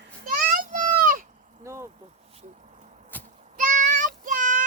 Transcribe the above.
Ne oldu?